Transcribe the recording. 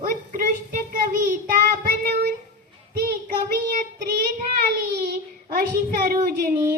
उत्कृष्ट कविता बनवून ती कवयित्री झाली. अशी सरोजिनी.